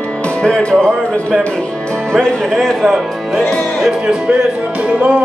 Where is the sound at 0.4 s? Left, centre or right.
Centre.